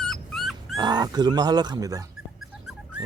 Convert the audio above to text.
아, 그런만 할락합니다.